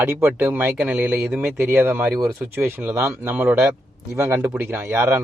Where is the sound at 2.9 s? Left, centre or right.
Right.